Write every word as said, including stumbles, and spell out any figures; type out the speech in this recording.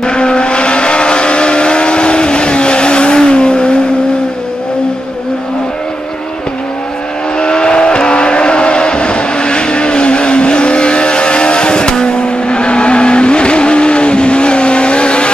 (no speech)